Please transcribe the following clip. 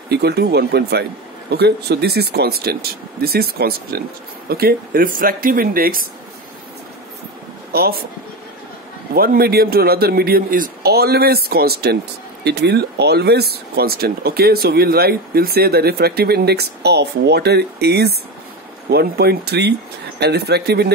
Equal to 1.5. Okay, so this is constant. This is constant. Okay, refractive index of one medium to another medium is always constant. It will always constant. Okay, so we'll say the refractive index of water is 1.3 and refractive index